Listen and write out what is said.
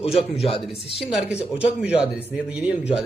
Ocak mücadelesi. Şimdi arkadaşlar, Ocak mücadelesinde ya da yeni yıl mücadelesinde.